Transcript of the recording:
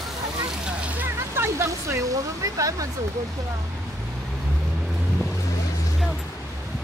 这那么大一缸水，我们没办法走过去了。